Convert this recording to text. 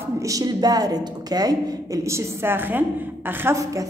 من الإشي البارد، okay؟ الإشي الساخن أخف.